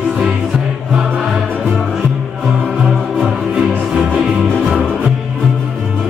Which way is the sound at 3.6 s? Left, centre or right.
Centre.